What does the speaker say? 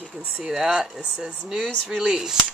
You can see that. It says news release.